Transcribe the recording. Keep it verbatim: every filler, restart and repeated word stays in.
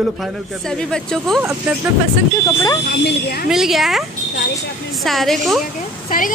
चलो फाइनल कर। सभी बच्चों को अपना अपना पसंद का कपड़ा मिल गया मिल गया है सारे को। सारे।